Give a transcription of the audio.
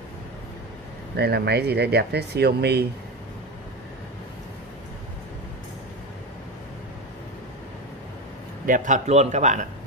Đây là máy gì đây, đẹp thế, Xiaomi. Đẹp thật luôn các bạn ạ.